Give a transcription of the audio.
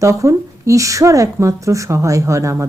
তখন ঈশ্বর একমাত্র সহায় হন আমাদের।